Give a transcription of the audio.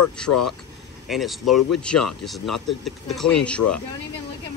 Truck, and it's loaded with junk. This is not the clean truck. Don't even look at